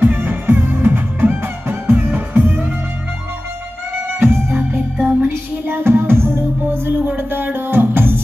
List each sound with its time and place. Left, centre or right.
0.0 s music: right
4.2 s music: right
5.3 s music: right